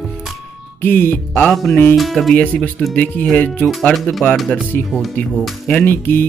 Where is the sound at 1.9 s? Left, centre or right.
Centre.